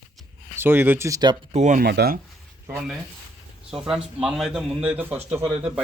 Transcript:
So ఇది వచ్చి step 2 అనమాట. చూడండి. సో ఫ్రెండ్స్, మనమైతే ముందైతే first of all అయితే.